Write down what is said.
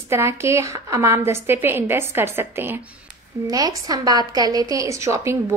तरह के हमाम दस्ते पे इन्वेस्ट कर सकते हैं। नेक्स्ट हम बात कर लेते हैं इस चॉपिंग।